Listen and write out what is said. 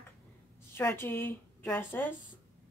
Stretchy dresses.